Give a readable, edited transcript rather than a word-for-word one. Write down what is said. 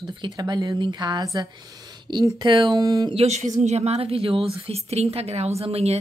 Tudo, fiquei trabalhando em casa. Então, e hoje fez um dia maravilhoso, fez 30 graus amanhã.